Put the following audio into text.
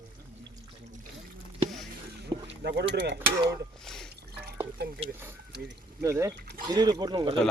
இந்த போட்டு விட்ருங்க. இது நிற்குது மீதி. என்னது? இரு போட்டு.